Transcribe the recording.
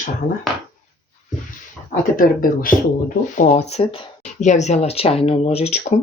А тепер беру соду, оцет. Я взяла чайну ложечку.